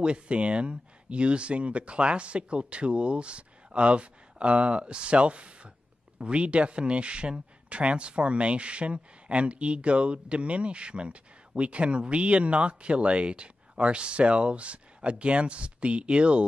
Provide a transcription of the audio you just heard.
Within using the classical tools of self-redefinition, transformation, and ego diminishment. We can re-inoculate ourselves against the ill.